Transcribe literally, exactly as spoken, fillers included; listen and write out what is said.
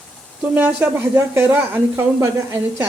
तुम्ही अशा भाज्या करा आणि खाऊन बघा आणि.